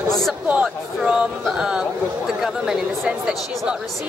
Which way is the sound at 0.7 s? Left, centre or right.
Centre.